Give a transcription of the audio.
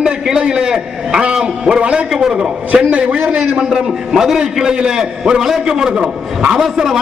சென்னை கிளையிலே நாம் ஒரு வழக்கு போடுகிறோம். சென்னை உயர்நீதிமன்றம் மதுரை கிளையிலே ஒரு வழக்கு போடுகிறோம். அவசர.